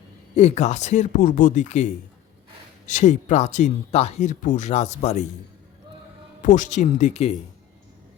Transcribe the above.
এ গাছের পূর্ব দিকে সেই প্রাচীন তাহিরপুর রাজবাড়ি, পশ্চিম দিকে।